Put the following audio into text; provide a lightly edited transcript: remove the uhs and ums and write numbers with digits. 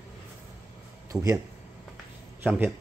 图片、相片。